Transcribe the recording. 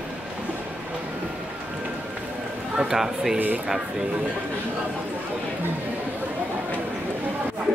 Oh, cafe, cafe.